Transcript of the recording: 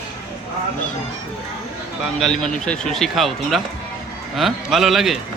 বাঙালি মানুষের সুশি খাও তোমরা? হ্যাঁ, ভালো লাগে?